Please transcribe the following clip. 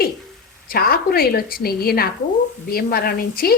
చాకు రొయ్యలు వచ్చినాయి నాకు భీమవరం నుంచి.